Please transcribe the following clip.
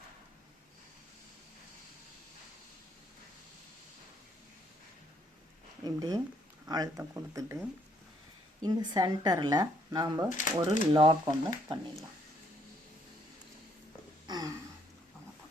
இப்படி அழுத்தம் கொடுத்துட்டு இந்த சென்டரில் நாம் ஒரு லாக் ஒன்று பண்ணிடலாம்.